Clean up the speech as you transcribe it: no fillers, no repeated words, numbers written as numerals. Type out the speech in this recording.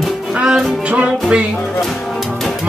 and told me.